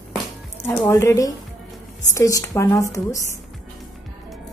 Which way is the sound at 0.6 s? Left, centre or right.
Centre.